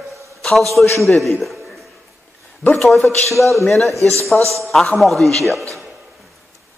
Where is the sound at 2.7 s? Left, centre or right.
Centre.